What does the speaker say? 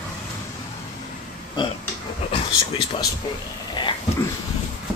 Squeeze past.